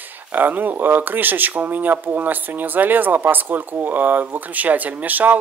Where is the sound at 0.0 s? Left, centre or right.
Right.